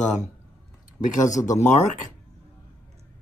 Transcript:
Because of the mark.